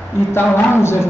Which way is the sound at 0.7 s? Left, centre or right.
Left.